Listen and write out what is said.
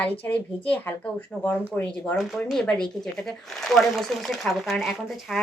ছাড়িয়ে ভেজে হালকা উষ্ণ গরম করে নিয়েছি, গরম করে নিয়ে এবার রেখেছি, ওটাকে পরে বসে বসে খাবো, কারণ এখন তো।